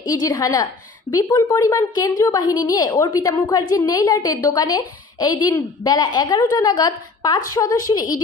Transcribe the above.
ইডির হানা। বিপুল পরিমাণ কেন্দ্রীয় বাহিনী নিয়ে অর্পিতা মুখার্জির নেইল আর্টের দোকানে এই দিন বেলা 11টা নাগাদ 5 সদস্যের ইডি।